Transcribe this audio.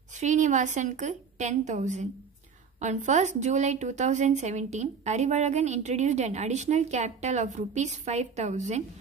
ஸ்ரீனிவாசனுக்கு 10,000. On 1st July 2017, Arivazhagan introduced an additional capital of rupees 5,000.